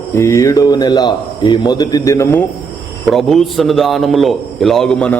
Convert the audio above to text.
ఈ 7వ నెల ఈ మొదటి దినము ప్రభు సన్నిధానములో ఇలాగ మన